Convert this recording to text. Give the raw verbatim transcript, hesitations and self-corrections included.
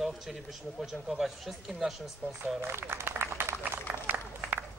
Chcielibyśmy podziękować wszystkim naszym sponsorom.